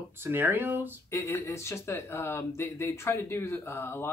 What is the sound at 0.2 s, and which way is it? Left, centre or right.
Speech, right.